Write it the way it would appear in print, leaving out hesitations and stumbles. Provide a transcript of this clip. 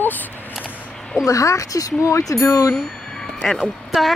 Om de haartjes mooi te doen. En om taart.